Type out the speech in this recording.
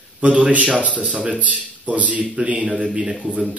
Vă doresc și astăzi să aveți o zi plină de binecuvântări.